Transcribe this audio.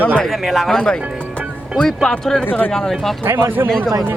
নন ভাই, ওই পাথরের কথা জানা নাই, পাথর মানুষের মন পাই না।